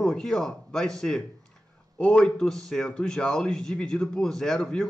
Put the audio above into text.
Aqui, ó, vai ser 800 joules dividido por 0,1.